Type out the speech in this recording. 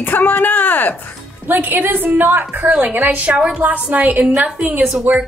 Come on up. Like, it is not curling, and I showered last night and nothing is working.